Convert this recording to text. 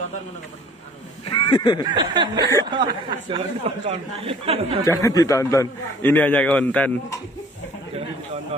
Jangan ditonton. Ini hanya konten.